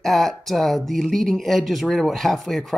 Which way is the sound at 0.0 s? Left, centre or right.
Centre.